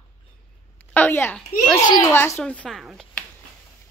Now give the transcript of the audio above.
Oh yeah. Let's do the last one found.